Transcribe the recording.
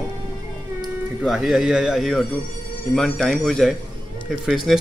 সেইটো আহি আহি আহি আহি হয়তো ইমান টাইম হৈ যায়, সেই ফ্ৰেছনেছ।